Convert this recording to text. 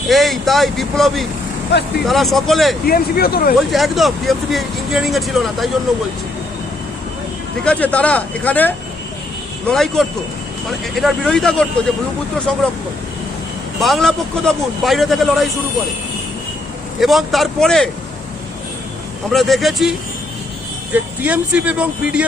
এই তাই বিপ্লবী তারা সকলে টিএমসিপিও তো রয়েছে। বলছি একদম, টিএমসিপি ইঞ্জিনিয়ারিং এ ছিল না, তাই জন্য বলছি, ঠিক আছে। তারা এখানে লড়াই করতো, মানে এটার বিরোধিতা করতো যে ভূমিপুত্র সংরক্ষণ। বাংলা পক্ষ তখন বাইরে থেকে লড়াই শুরু করে এবং তারপরে আমরা দেখেছি যে টিএমসিপি এবং পিডিএ।